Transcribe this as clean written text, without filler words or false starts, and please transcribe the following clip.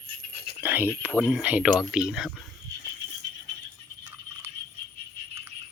ให้ผลให้ดอกดีนะครับ